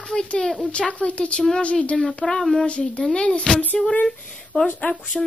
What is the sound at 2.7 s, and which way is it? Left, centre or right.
Speech, left.